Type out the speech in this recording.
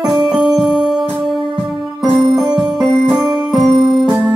(no speech)